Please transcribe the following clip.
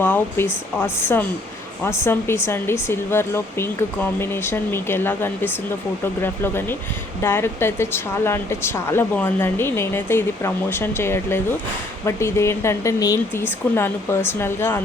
Wow piece, awesome awesome piece అండి. సిల్వర్లో pink combination మీకు ఎలా కనిపిస్తుందో ఫోటోగ్రాఫ్లో కానీ డైరెక్ట్ అయితే చాలా అంటే చాలా బాగుందండి. నేనైతే ఇది ప్రమోషన్ చేయట్లేదు, బట్ ఇదేంటంటే నేను తీసుకున్నాను పర్సనల్గా.